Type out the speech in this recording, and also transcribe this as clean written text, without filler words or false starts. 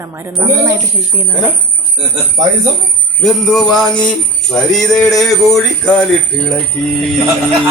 നന്നായിട്ട് ഹെൽപ്പ് ചെയ്യുന്നുണ്ട്. വെന്തു വാങ്ങി സരിതയുടെ കോഴിക്കാലിട്ടിളക്കി.